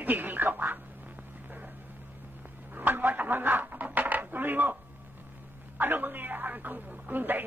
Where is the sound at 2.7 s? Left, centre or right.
Right.